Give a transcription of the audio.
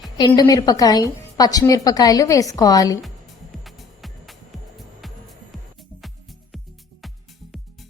ఎండుమిరపకాయ, పచ్చిమిరపకాయలు వేసుకోవాలి.